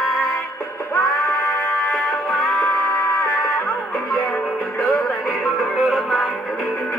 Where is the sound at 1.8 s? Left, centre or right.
Centre.